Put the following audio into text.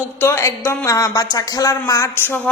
মুক্ত একদম বাচ্চা খেলার মাঠ সহ।